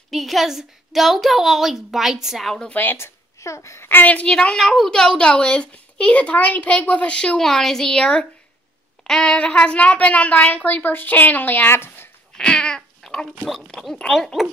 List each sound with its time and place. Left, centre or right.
0.1 s a woman's voice: centre
2.7 s a woman's voice: left
3.3 s speech: left
3.9 s a woman's voice: left
4.3 s a child's voice: centre
7.3 s a child's voice: centre; by 12.1 s left
12.4 s cat: centre
13.5 s a woman's voice: centre